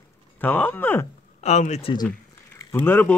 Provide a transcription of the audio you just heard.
Tamam mı? Al Meteciğim. Bunları bol.